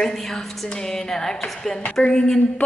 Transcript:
In the afternoon, and I've just been bringing in